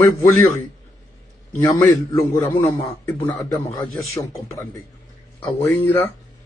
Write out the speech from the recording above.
Évoluer ɲamɛ longora mu nɔma ibuna adama xa gestion comprendre. A wɔyɛnyi ra.